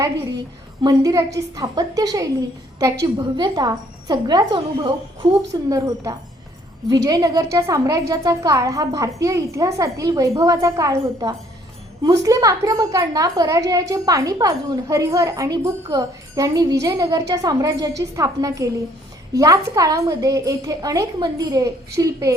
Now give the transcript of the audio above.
कारागिरी, मंदिराची स्थापत्यशैली, त्याची भव्यता, सगळाच अनुभव खूप सुंदर होता. विजयनगरच्या साम्राज्याचा काळ हा भारतीय इतिहासातील वैभवाचा काळ होता. मुस्लिम आक्रमकांना पराजयाचे पाणी पाजून हरिहर आणि बुक्क यांनी विजयनगरच्या साम्राज्याची स्थापना केली. याच काळामध्ये येथे अनेक मंदिरे, शिल्पे.